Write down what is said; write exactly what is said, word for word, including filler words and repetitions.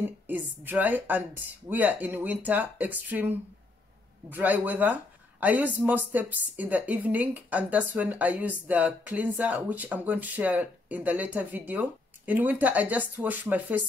Is dry and we are in winter, extreme dry weather. I use more steps in the evening, and that's when I use the cleanser, which I'm going to share in the later video. In winter, I just wash my face.